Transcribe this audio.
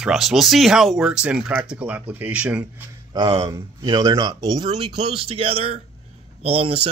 Thrust. We'll see how it works in practical application. You know, they're not overly close together along the